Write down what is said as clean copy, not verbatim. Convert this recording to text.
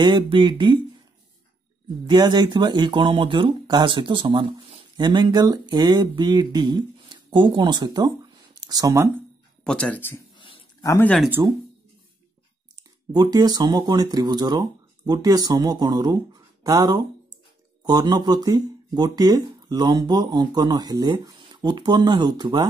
ABD ଦିଆଯାଇଥିବା ଏହି କୋଣ ମଧ୍ୟରୁ କାହା ସହିତ ସମାନ? M angle ABD କୋଉ କୋଣ ସହିତ ସମାନ ପଚାରିଛି। ଆମେ ଜାଣିଛୁ, ଗୋଟିଏ ସମକୋଣୀ ତ୍ରିଭୁଜର ଗୋଟିଏ ସମକୋଣରୁ ତାର କର୍ଣ୍ଣ ପ୍ରତି ଗୋଟିଏ ଲମ୍ବ ଅଙ୍କନ ହେଲେ ଉତ୍ପନ୍ନ ହେଉଥିବା।